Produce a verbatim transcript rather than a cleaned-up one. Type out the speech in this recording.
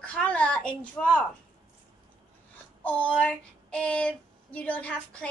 Color and draw. Or if you don't have clay.